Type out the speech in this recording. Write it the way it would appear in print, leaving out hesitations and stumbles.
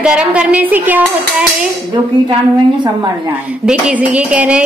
गरम करने से क्या होता है? जो कीटाणु हैं सब मर जाएंगे। देखिए ये कह रहे हैं।